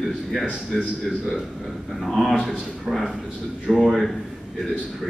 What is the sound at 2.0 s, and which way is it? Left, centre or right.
A man's voice, centre.